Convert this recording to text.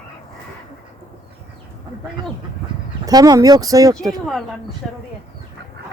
Burada yok. Tamam, yoksa yoktur. Şey yuvarlanmışlar oraya.